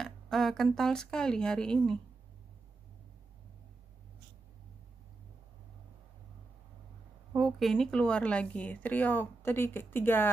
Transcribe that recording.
Kental sekali hari ini. Oke, ini keluar lagi. Trio tadi tiga.